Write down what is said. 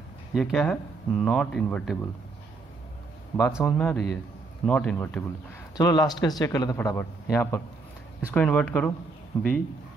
ये क्या है, not invertible. बात समझ में आ रही है, not invertible. चलो last case check कर लेते हैं फटाफट। यहाँ पर इसको इन्वर्ट करो, बी।